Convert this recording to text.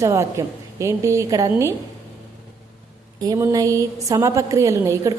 వాక్యం ఏంటి? ఇక్కడ అన్నీ ఏమున్నాయి? సమాపక్రియలు ఉన్నాయి. ఇక్కడ.